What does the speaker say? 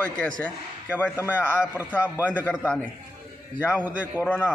કહે છે કે ભાઈ, તમે આ પ્રથા બંધ કરતા નહીં જ્યાં સુધી કોરોના.